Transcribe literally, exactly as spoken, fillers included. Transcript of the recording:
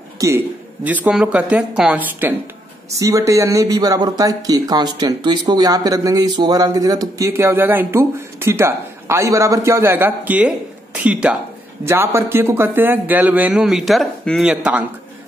के, जिसको हम लोग कहते हैं कांस्टेंट। सी बटे N A B बराबर होता है के कांस्टेंट, तो इसको यहाँ पे रख देंगे इस ओवरऑल की जगह, तो के क्या हो जाएगा into theta, I बराबर क्या हो जाएगा के थीटा, जहां पर के को कहते हैं गैल्वेनोमीटर नियतांक।